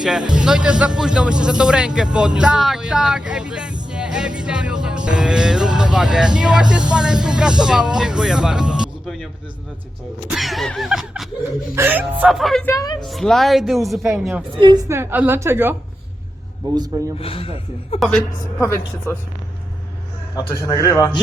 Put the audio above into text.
No i też za późno, myślę, że tą rękę podniósł. Tak, ewidentnie, ewidentnie. Równowagę. Miło się z panem współpracowało. Dziękuję bardzo. Uzupełniam prezentację. Co powiedziałeś? Slajdy uzupełniam. Śmieszne. A dlaczego? Bo uzupełniam prezentację. Powiedz czy coś. A to się nagrywa.